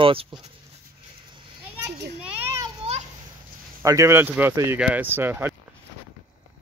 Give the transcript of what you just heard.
I'll give it up to both of you guys. So.